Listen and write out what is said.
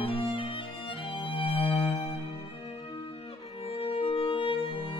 (no speech)